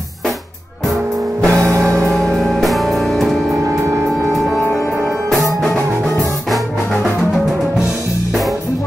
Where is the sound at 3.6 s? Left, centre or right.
Right.